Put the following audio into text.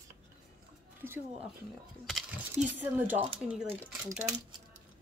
These people are often the office. You used to sit on the dock and you could like hug them.